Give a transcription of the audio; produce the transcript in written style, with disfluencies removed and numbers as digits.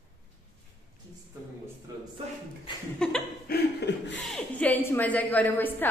O que você tá me mostrando? Sai daqui. Gente, mas agora eu vou estar.